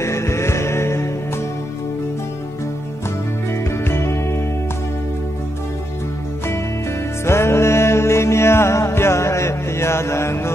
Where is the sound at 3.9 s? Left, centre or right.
Left.